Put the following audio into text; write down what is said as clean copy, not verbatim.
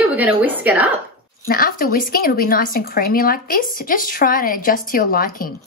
We're going to whisk it up. Now after whisking, it'll be nice and creamy like this. Just try and adjust to your liking.